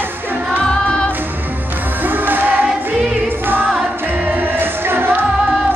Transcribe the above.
Qu'un homme? Ouais, dites-moi qu'est-ce qu'un homme?